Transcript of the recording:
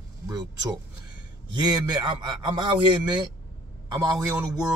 Real talk. Yeah, man, I'm out here, man. I'm out here on the world.